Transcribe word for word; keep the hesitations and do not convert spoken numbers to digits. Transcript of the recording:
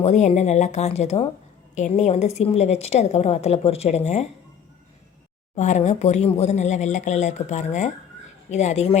போது எண்ணெய் நல்லா காஞ்சதும் எண்ணெயை வந்து சிம்மில் வச்சுட்டு அதுக்கப்புறம் வத்தலை பொரிச்சிடுங்க. பாருங்கள், பொரியும் போது நல்லா வெள்ளை கலரில் இருக்குது பாருங்கள். இது அதிகமாக.